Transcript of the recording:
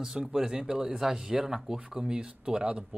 Samsung, por exemplo, ela exagera na cor, fica meio estourado um pouco.